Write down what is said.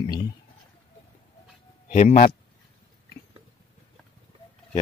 Hemat.